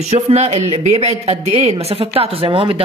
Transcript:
شفنا اللي بيبعد قد إيه المسافة بتاعته زي ما هو.